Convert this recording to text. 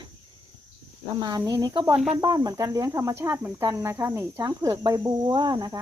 ประมาณนี้นี่ก็บอลบ้านๆเหมือนกันเลี้ยงธรรมชาติเหมือนกันนะคะ นี่ช้างเผือกใบบัวนะคะ